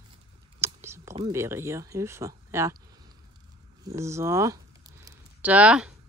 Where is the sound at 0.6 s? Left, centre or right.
Centre.